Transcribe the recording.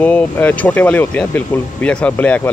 वो छोटे वाले होते हैं बिल्कुल BXR black वाले।